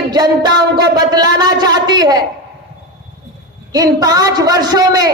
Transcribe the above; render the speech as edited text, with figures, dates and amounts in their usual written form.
जनता उनको बतलाना चाहती है, इन 5 वर्षों में।